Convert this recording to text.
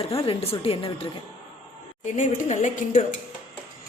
இருக்கனால 2 சொட்டு எண்ணெய் விட்டுருக்கேன். எண்ணெய் விட்டு நல்லா கிண்டணும்.